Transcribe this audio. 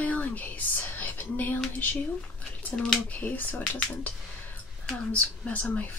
In case I have a nail issue, but it's in a little case so it doesn't mess up my